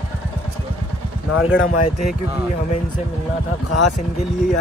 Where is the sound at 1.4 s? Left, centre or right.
Left.